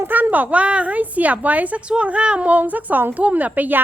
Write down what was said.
ท่านบอกว่าให้เสียบไว้สักช่วง5โมงสัก2ทุ่มเนี่ยไปย